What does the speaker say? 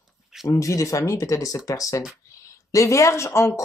Une vie de famille peut-être de cette personne. Les vierges en